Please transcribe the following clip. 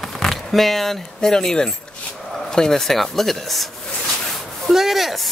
Man, they don't even clean this thing up. Look at this. Look at this.